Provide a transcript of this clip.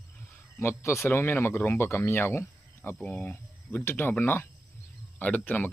மொத்த செலவுமே நமக்கு ரொம்ப கம்மியாகும். அப்போது விட்டுட்டோம் அப்படின்னா அடுத்து நமக்கு.